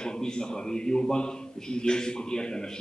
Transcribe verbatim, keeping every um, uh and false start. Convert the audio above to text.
Bíznak a régióban, és úgy érzik, hogy érdemes.